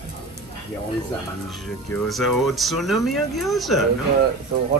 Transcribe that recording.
Gyoza. Asia gyoza o Utsunomiya gyoza, no? So,